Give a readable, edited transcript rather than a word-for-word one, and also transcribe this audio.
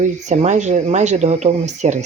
Майже, майже до готовності рис.